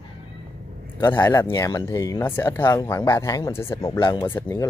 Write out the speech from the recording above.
Có thể là nhà mình thì nó sẽ ít hơn, khoảng 3 tháng mình sẽ xịt một lần và xịt những cái.